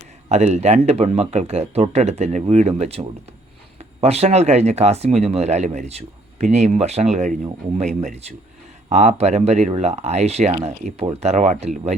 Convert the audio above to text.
അതിൽ 2 പെൺമക്കൾക്ക് തൊട്ടടുത്ത് തന്നെ വീടും വെച്ചു കൊടുത്തു. വർഷങ്ങൾ കഴിഞ്ഞ് കാസിം കുഞ്ഞു മുതലാളി മരിച്ചു. പിന്നെയും വർഷങ്ങൾ കഴിഞ്ഞു ഉമ്മയും മരിച്ചു. ആ പരമ്പരയിലുള്ള ആയിഷയാണ് ഇപ്പോൾ തറവാട്ടിൽ.